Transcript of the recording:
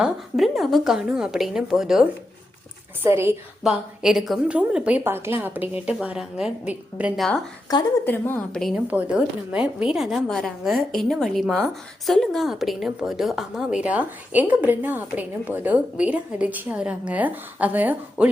பிருந்தாவை காணும் அப்படின்னு போதும். சரி வா, எதுக்கும் ரூமில் போய் பார்க்கலாம் அப்படின்னுட்டு வராங்க. பிருந்தா கதவு திறமா அப்படின்னு போதும் நம்ம வீரா தான் வராங்க. என்ன வழிமா சொல்லுங்க அப்படின்னு போதும். அம்மா வீரா எங்கே பிருந்தா அப்படின்னு போதும் வீரா அதிர்ச்சி ஆகிறாங்க. அவ